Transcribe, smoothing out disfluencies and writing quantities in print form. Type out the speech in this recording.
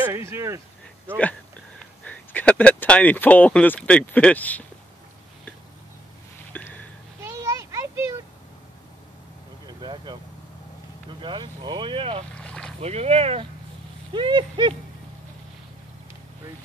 He's yours. Go. He's got that tiny pole and this big fish. They ate my food. Okay, back up. You got him? Oh yeah. Look at there. Great.